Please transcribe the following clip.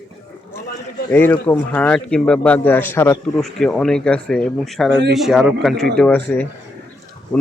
এইরকম হাট কিংবা বাজার সারা তুরস্কে অনেক আছে এবং সারা বিশ্বে আরব কান্ট্রিতেও আছে।